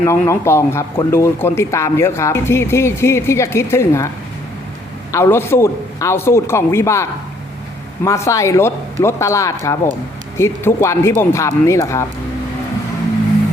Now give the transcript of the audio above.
น้องน้องปองครับ คนดูคนที่ตามเยอะครับ ที่จะคิดถึงฮะ เอารถสูตรเอาสูตรของวิบาก มาใส่รถตลาดครับผม ที่ทุกวันที่ผมทำนี่แหละครับ